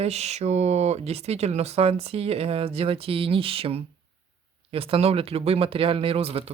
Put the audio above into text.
Що дійсно санкції зроблять її нищим і остановлять будь-який матеріальний розвиток.